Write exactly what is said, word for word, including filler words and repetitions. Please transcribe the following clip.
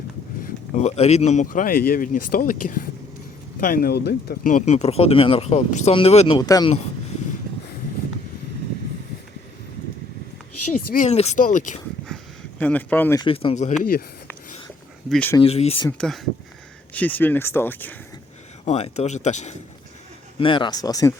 В рідному краї є вільні столики. Та й не один. Так. Ну от ми проходимо, я нарахував. Просто вам не видно, бо темно. Шість вільних столиків. Я не впевнений, що їх там взагалі є більше, ніж вісім, та шість вільних столиків. Ой, то вже теж не раз вас.